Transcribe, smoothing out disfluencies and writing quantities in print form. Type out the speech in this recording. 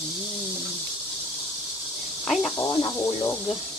Ay, nako, nahulog.